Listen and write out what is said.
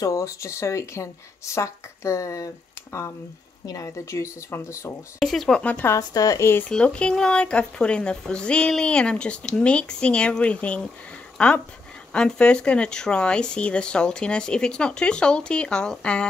Sauce, just so it can suck the you know, the juices from the sauce. This is what my pasta is looking like. I've put in the fusilli and I'm just mixing everything up. I'm first going to try, see the saltiness. If it's not too salty, I'll add.